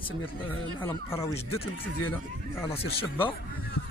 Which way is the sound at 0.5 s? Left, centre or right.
Centre.